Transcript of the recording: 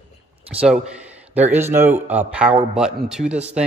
So there is no power button to this thing.